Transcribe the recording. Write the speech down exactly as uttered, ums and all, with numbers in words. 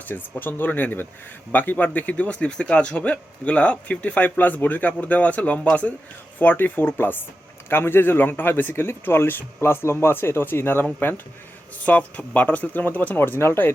Change, পছন্দ হলে নিয়ে নেবেন। বাকি পার্ট দেখিয়ে দিব, স্লিভসে কাজ হবে। এগুলা fifty five plus বডির কাপড় দেওয়া আছে, লম্বা আছে forty four plus. কামিজের যে লংটা হয় বেসিক্যালি চুয়াল্লিশ প্লাস লম্বা আছে। এটা হচ্ছে ইনার এবং pant, soft butter সিল্কের মধ্যে পাচ্ছেন অরিজিনালটা।